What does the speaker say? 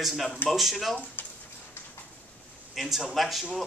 There's an emotional, intellectual,